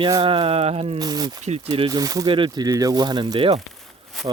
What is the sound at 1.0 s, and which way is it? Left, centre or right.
Speech, right.